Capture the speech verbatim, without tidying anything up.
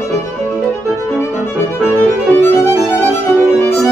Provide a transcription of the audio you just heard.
(no speech)